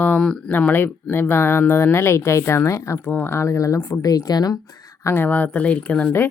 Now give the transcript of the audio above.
നമ്മൾ വന്നത് തന്നെ ലേറ്റായിട്ടാണ്. അപ്പോൾ ആളുകളെല്ലാം ഫുഡ് കഴിക്കാനും അങ്ങനെ ഭാഗത്തെല്ലാം ഇരിക്കുന്നുണ്ട്.